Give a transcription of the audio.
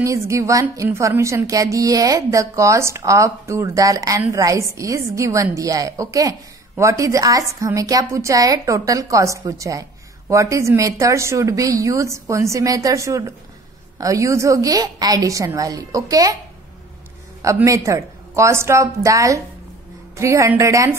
Is given, information क्या दी है? The cost of toor dal and rice is given दिया है। Okay, what is ask, हमें क्या पूछा है? टोटल कॉस्ट पूछा है। What is method should be use, कौन सी method should use होगी? एडिशन वाली। ओके, अब method, cost of dal 300।